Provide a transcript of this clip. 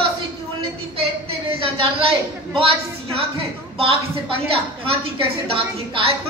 की उन्नति पे इतने बेजा जर रहे, बाज सी आंखें, बाघ से पंजा, हाथी कैसे दांत, ये काय।